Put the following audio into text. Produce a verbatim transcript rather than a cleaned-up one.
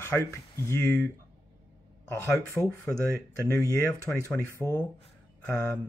Hope you are hopeful for the, the new year of twenty twenty-four. Um,